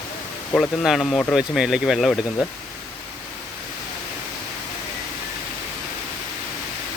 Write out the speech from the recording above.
കുളത്തിൽ നിന്നാണ് മോട്ടോർ വെച്ച് മേളിലേക്ക് വെള്ളം എടുക്കുന്നത്.